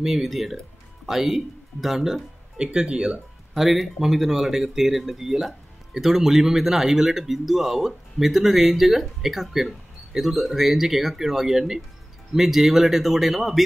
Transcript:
මේ විදිහට I ධන 1 කියලා. හරිනේ, මම හිතනවා ඔයාලට ඒක තේරෙන්න ඇති කියලා. එතකොට මුලින්ම මෙතන I වලට බිංදුව ආවොත් මෙතන රේන්ජ් එක එකක් වෙනවා. එතකොට රේන්ජ් එක එකක් වෙනවා කියන්නේ මේ J වලට එතකොට එනවා.